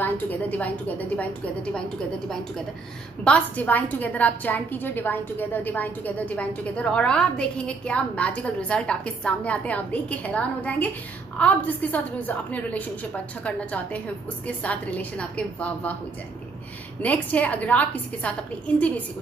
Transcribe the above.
Divine together, divine together, divine together, divine together, divine together. बस divine together आप chant कीजिए, divine together, divine together, divine together, और आप देखेंगे क्या magical result आपके सामने आते हैं। आप देख के हैरान हो जाएंगे। आप जिसके साथ अपने रिलेशनशिप अच्छा करना चाहते हैं उसके साथ रिलेशन आपके वाह वाह हो जाएंगे। नेक्स्ट है, अगर आप किसी के साथ अपनी इंटीमेसी को